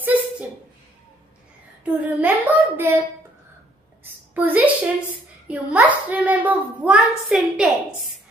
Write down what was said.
System. To remember their positions, you must remember one sentence.